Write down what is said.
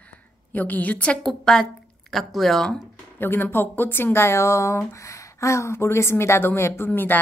여기 유채꽃밭 같고요. 여기는 벚꽃인가요? 아유, 모르겠습니다. 너무 예쁩니다.